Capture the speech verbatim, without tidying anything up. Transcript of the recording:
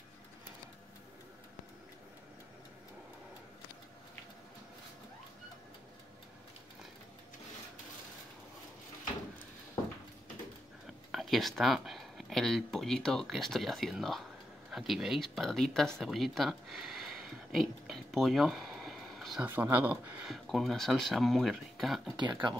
Aquí está el pollito que estoy haciendo. Aquí veis, patatitas, cebollita y el pollo sazonado con una salsa muy rica que acabo.